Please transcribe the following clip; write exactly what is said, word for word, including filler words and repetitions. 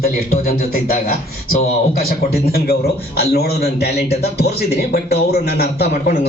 ಎಷ್ಟೋ ಜನ ಜೊತೆ ಇದ್ದಾಗ, ಸೊ ಅವಕಾಶ ಕೊಟ್ಟಿದ್ದು ನನ್ಗೆ ಅವರು. ಅಲ್ಲಿ ನೋಡೋದು ನನ್ನ ಟ್ಯಾಲೆಂಟ್ ಅಂತ ತೋರಿಸಿದ್ದೀನಿ. ಬಟ್ ಅವರು ನನ್ನ ಅರ್ಥ ಮಾಡ್ಕೊಂಡು.